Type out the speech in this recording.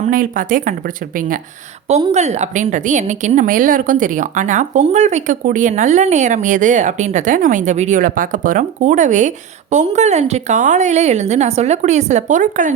Thumbnail பார்த்தே கண்டுபிடிச்சிருப்பீங்க. பொங்கல் அப்படின்றது என்னைக்குன்னு நம்ம எல்லாருக்கும் தெரியும். ஆனால் பொங்கல் வைக்கக்கூடிய நல்ல நேரம் எது அப்படின்றத நம்ம இந்த வீடியோவில் பார்க்க போகிறோம். கூடவே பொங்கல் அன்று காலையில் எழுந்து நான் சொல்லக்கூடிய சில பொருட்களை